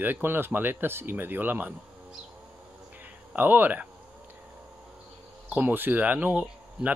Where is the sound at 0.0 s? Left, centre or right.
Right.